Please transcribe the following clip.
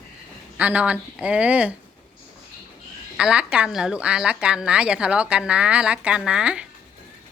อ่ะนอน เออ อ่ะรักกันเหรอลูกอ่ะรักกันนะ อย่าทะเลาะกันนะ รักกันนะ